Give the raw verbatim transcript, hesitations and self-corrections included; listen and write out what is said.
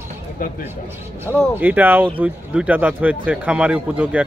এটাও দুই দুইটা দাঁত হয়েছে, খামারে উপযোগী।